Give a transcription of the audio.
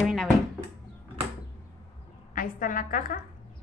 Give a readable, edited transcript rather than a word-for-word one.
Ven a ver. Ahí está la caja.